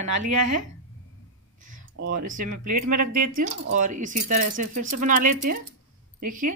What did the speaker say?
बना लिया है और इसे मैं प्लेट में रख देती हूँ और इसी तरह से फिर से बना लेते हैं। देखिए।